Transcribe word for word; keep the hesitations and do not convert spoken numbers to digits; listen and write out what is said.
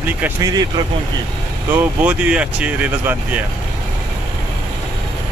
अपनी कश्मीरी ट्रकों की, तो बहुत ही अच्छी रील्स बनती है।